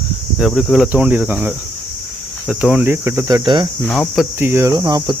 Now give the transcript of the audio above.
இது அப்படி கீழே தோண்டி இருக்காங்க. இதை தோண்டி கிட்டத்தட்ட 47 40.